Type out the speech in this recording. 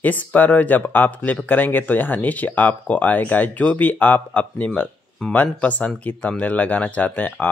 इस पर जब आप क्लिक करेंगे तो यहाँ नीचे आपको आएगा जो भी आप अपनी मनपसंद की थंबनेल लगाना चाहते हैं।